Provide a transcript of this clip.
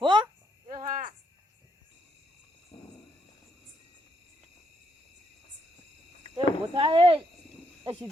હો. એ હા. એ ઉભો થા એ.